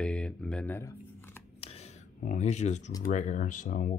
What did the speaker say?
Benetta. Well, he's just rare, so we'll